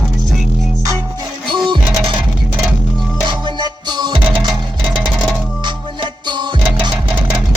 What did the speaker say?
Shaking, shaking and moving. Moving that booty. Moving that booty.